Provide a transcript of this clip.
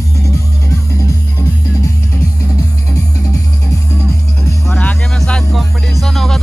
और आगे में शायद कंपटीशन होगा।